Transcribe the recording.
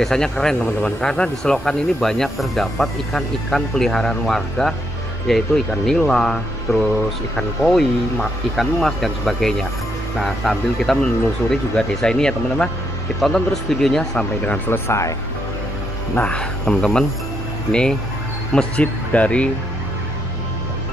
Desanya keren teman-teman, karena di selokan ini banyak terdapat ikan-ikan peliharaan warga, yaitu ikan nila, terus ikan koi, ikan emas dan sebagainya. Nah, sambil kita menelusuri juga desa ini ya teman-teman, kita tonton terus videonya sampai dengan selesai. Nah teman-teman, ini masjid dari